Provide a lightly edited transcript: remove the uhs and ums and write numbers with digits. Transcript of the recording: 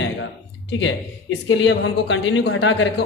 आएगा, ठीक है। इसके लिए अब हमको कंटिन्यू को हटा करके।